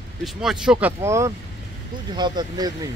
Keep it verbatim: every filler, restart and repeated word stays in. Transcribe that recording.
És majd sokat van, tudjátok nézni.